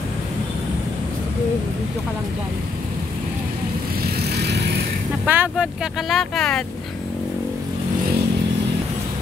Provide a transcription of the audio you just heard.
Sige, video ka lang dyan. Napagod kakalakad.